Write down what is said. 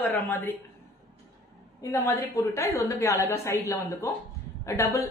வர்ற மாதிரி இந்த மாதிரி போட்டுட்டா இது வந்து இப்படி அழகா சைட்ல வந்துக்கும். டபுள்.